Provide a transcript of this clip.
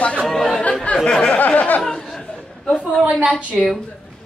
Before I met you,